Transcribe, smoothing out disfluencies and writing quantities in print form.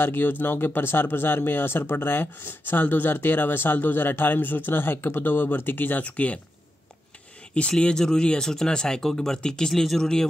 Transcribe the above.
की योजनाओं के प्रसार प्रसार में असर पड़ रहा है। साल 2013 व साल 2018 में सूचना सहायक के पदों पर भर्ती की जा चुकी है। इसलिए जरूरी है सूचना सहायकों की भर्ती। किस लिए जरूरी है?